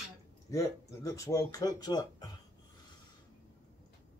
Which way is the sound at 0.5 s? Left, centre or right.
Centre.